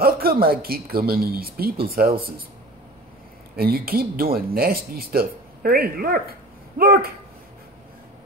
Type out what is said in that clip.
How come I keep coming to these people's houses and you keep doing nasty stuff? Hey, look! Look!